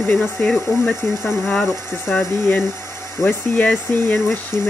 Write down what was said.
بمصير أمة تنهار اقتصاديا وسياسيا واجتماعيا.